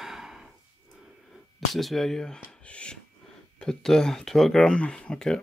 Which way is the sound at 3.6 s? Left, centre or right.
Centre.